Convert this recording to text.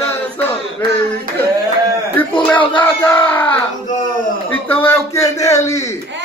E pro Léo nada! Então é o que dele?